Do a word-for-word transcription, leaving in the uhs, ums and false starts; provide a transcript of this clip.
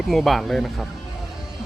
หมู่บ้านเลยนะครับ